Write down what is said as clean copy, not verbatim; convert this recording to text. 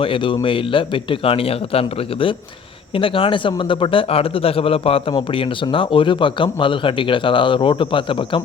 எதுவுமே இல்லை, வெற்று காணியாகத்தான் இருக்குது. இந்த காணி சம்பந்தப்பட்ட அடுத்த தகவலை பார்த்தோம் அப்படின்னு சொன்னால், ஒரு பக்கம் மதில் கட்டி கிடக்கு, அதாவது ரோட்டு பார்த்த பக்கம்.